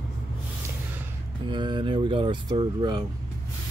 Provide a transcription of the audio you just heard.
And here we got our third row.